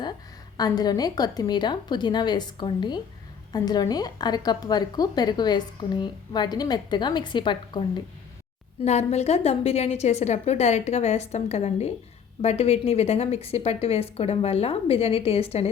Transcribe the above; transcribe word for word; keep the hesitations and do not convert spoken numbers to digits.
అందులోనే కొత్తిమీర, పుదీనా వేసుకోండి. అందులోనే అరకప్పు వరకు పెరుగు వేసుకుని వాటిని మెత్తగా మిక్సీ పట్టుకోండి. నార్మల్గా దమ్ బిర్యానీ చేసేటప్పుడు డైరెక్ట్గా వేస్తాం కదండి, బట్ వీటిని ఈ విధంగా మిక్సీ పట్టి వేసుకోవడం వల్ల బిర్యానీ టేస్ట్ అనేది.